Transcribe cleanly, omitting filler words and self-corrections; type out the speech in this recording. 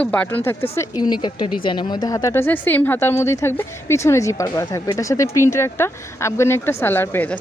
Button থাকতেছে, unique একটা ডিজাইনের মধ্যে। হাতাটা আছে সেম হাতার মধ্যেই থাকবে, পিছনে জিপার করা থাকবে। এটার সাথে প্রিন্টের একটা আফগানি একটা সালোয়ার পেয়ে যাচ্ছে।